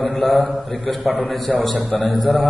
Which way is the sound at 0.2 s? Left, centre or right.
Centre.